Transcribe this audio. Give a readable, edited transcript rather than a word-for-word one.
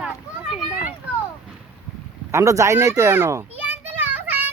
আমরা যাই নাই তো এখনো।